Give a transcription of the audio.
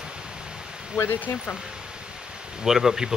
Where they came from. What about people